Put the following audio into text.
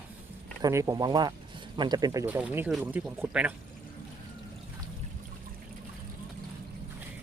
เท่านี้ผมหวังว่ามันจะเป็นประโยชน์กับผมนี่คือหลุมที่ผมขุดไปเนาะ